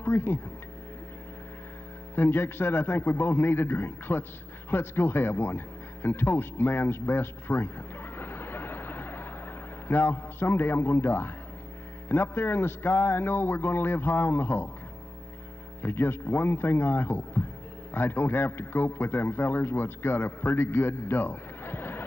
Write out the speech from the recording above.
Comprehend. Then Jake said, I think we both need a drink. Let's go have one and toast man's best friend. Now, someday I'm going to die. And up there in the sky, I know we're going to live high on the hog. There's just one thing I hope. I don't have to cope with them fellers what's got a pretty good dog.